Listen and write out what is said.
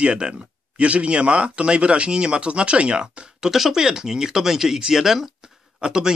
Jeżeli nie ma, to najwyraźniej nie ma to znaczenia. To też obojętnie, niech to będzie x1, a to będzie.